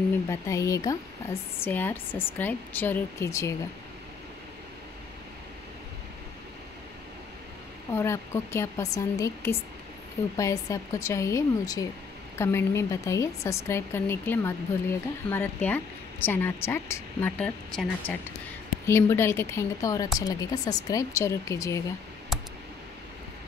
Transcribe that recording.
में बताइएगा और शेयर सब्सक्राइब ज़रूर कीजिएगा। और आपको क्या पसंद है, किस उपाय से आपको चाहिए, मुझे कमेंट में बताइए। सब्सक्राइब करने के लिए मत भूलिएगा। हमारा तैयार चना चाट, मटर चना चाट, नींबू डाल के खाएंगे तो और अच्छा लगेगा। सब्सक्राइब ज़रूर कीजिएगा।